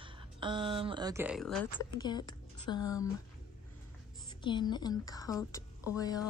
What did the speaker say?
Okay, let's get some skin and coat oil.